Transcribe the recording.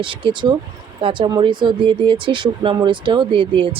কিছু কাঁচামরিচও দিয়ে দিয়েছি, শুকনো মরিচটাও দিয়ে দিয়েছি।